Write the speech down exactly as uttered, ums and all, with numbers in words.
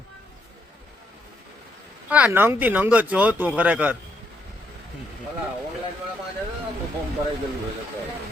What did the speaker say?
આ નંગથી નંગ જ છો તું ખરેખર. ઓનલાઈન વાળા પાસે ફોર્મ ભરાઈ ગયેલું છે.